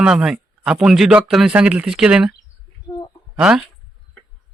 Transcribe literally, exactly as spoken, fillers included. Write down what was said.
होणार नाही. आपण जी डॉक्टरांनी सांगितलं तेच केलंय ना? हा.